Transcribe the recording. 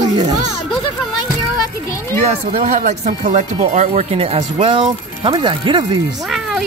Yes. Wow, those are from My Hero Academia? Yeah, so they'll have some collectible artwork in it as well. How many did I get of these? Wow,